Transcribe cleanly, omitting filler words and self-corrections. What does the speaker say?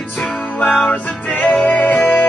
2 hours a day.